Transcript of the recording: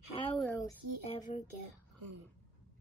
How will he ever get home?